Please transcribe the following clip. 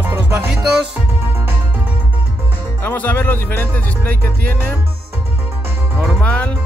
Nuestros bajitos. Vamos a ver los diferentes displays que tiene. Normal.